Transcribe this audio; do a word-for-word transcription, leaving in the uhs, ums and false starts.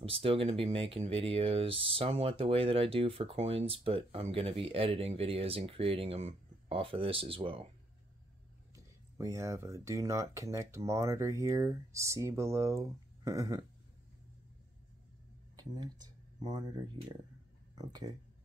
I'm still gonna be making videos somewhat the way that I do for coins, but I'm gonna be editing videos and creating them off of this as well. We have a do not connect monitor here. See below. Connect monitor here. Okay.